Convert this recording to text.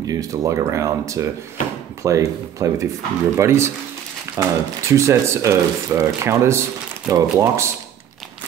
Use to lug around to play with your buddies. Two sets of counters or blocks.